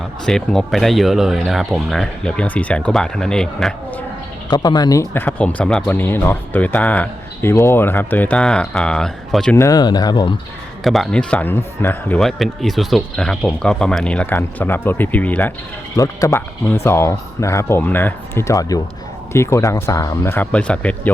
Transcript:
Save งบไปได้เยอะเลยนะครับผมนะเหลือเพียง 400,000 กว่าบาทเท่านั้นเองนะ ก็ประมาณนี้นะครับผมสำหรับวันนี้เนาะ Toyota Revo นะครับ Toyota Fortuner นะครับผมกระบะนิสสันนะหรือว่าเป็น Isuzu นะครับผมก็ประมาณนี้ละกันสำหรับรถ PPV และรถกระบะมือ2นะครับผมนะที่จอดอยู่ที่โกดัง 3 นะครับบริษัทเพชรย